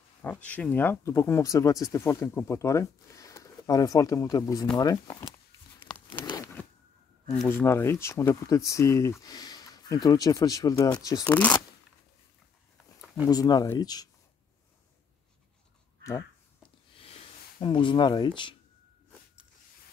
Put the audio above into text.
Da? Și în ea, după cum observați, este foarte încăpătoare. Are foarte multe buzunare. Un buzunar aici, unde puteți introduce fel și fel de accesorii. Un buzunar aici. Da? Un buzunar aici.